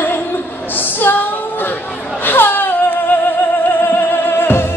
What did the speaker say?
I'm so hurt.